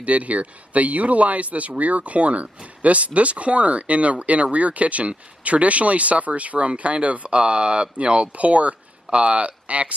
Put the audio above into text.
Did here. They utilized this rear corner. This corner in a rear kitchen traditionally suffers from kind of poor access.